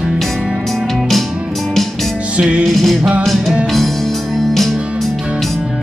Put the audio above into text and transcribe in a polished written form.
Say here I am.